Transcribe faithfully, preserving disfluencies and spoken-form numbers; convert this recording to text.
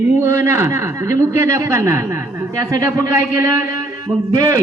मु ना म्हणजे मुख्याध्यापकांना. मग त्यासाठी आपण काय केलं? मग दे.